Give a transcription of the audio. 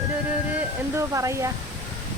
ഒരു ഒരു ഒരു എന്തോ പറയുക.